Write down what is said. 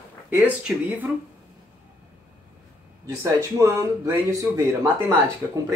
Este livro de sétimo ano, do Enio Silveira, Matemática,